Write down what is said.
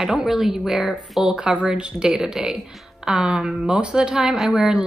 I don't really wear full coverage day to day. Most of the time I wear